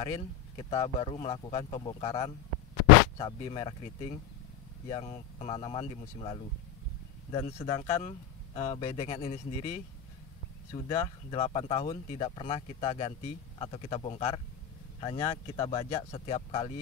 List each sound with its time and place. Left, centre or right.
0.0 s speech: centre
10.7 s speech: centre
11.3 s speech: left